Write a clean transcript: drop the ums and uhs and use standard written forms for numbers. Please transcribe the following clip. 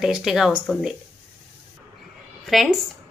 టేస్టీగా వస్తుంది. ఫ్రెండ్స్.